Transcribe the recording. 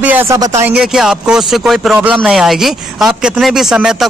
भी ऐसा बताएंगे कि आपको उससे कोई प्रॉब्लम नहीं आएगी, आप कितने भी समय तक।